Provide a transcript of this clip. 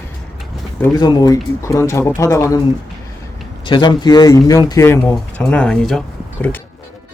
여기서 뭐 그런 작업하다가는 재산 피해, 인명 피해 뭐 장난 아니죠. 그렇게.